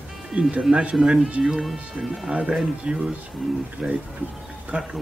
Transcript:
International NGOs and other NGOs, we would like to cut.